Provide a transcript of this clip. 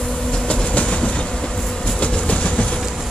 (no speech)